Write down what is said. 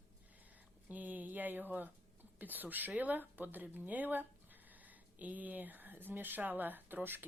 І я його підсушила, подрібнила і змішала трошки.